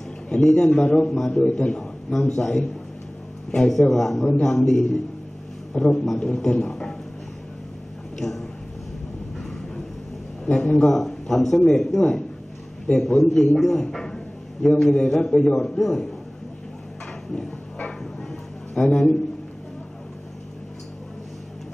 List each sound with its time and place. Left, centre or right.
0.3 s a man's voice: centre
8.2 s a sound: centre
10.4 s a man's voice: centre
18.8 s a man's voice: centre